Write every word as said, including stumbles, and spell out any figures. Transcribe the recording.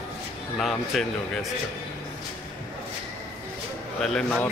नाम चेंज हो गया इसका, पहले नॉर्थ।